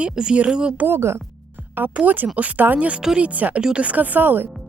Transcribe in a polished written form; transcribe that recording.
Вірили в Бога. А потім останнє століття люди сказали: